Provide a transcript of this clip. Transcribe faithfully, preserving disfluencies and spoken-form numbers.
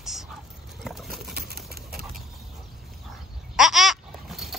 Ah, ah.